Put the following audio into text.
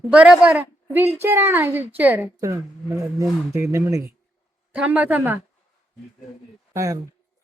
बरं बरं, व्हीलचेअर आणा, व्हीलचेअर. थांबा थांबा. काय?